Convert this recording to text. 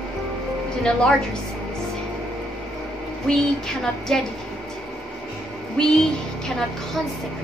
But in a larger sense, we cannot dedicate, we cannot consecrate.